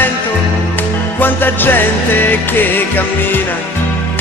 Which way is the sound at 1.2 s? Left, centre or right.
Left.